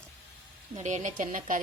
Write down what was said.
ನೋಡಿ, ಎಣ್ಣೆ ಚೆನ್ನಾಗಿ.